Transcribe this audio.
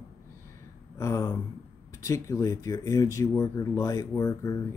Particularly if you're energy worker, light worker.